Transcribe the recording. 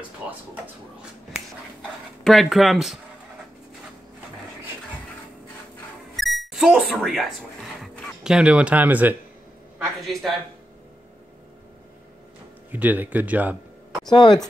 It's possible in this world. Breadcrumbs. Magic. Sorcery, I swear. Camden, what time is it? Mac and cheese time. You did it. Good job. So it's